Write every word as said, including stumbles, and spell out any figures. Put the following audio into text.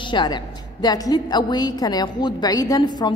الشارع. That led away، كان يقود بعيدا، from.